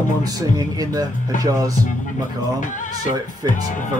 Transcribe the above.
Someone singing in the Hijaz Maqam, so it fits very